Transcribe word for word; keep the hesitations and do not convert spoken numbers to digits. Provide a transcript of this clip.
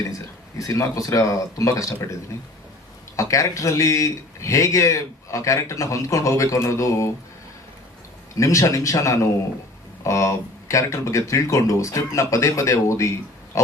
Sir, ಈ ಸಿನಿಮಾಕ್ಕೋಸ್ಕರ ತುಂಬ ಕಷ್ಟಪಟ್ಟಿದ್ದೀನಿ. ಆ ಕ್ಯಾರೆಕ್ಟ್ರಲ್ಲಿ ಹೇಗೆ ಆ ಕ್ಯಾರೆಕ್ಟರ್ನ ಹೊಂದ್ಕೊಂಡು ಹೋಗ್ಬೇಕು ಅನ್ನೋದು ನಿಮಿಷ ನಿಮಿಷ ನಾನು ಕ್ಯಾರೆಕ್ಟರ್ ಬಗ್ಗೆ ತಿಳ್ಕೊಂಡು, ಸ್ಕ್ರಿಪ್ಟ್ನ ಪದೇ ಪದೇ ಓದಿ.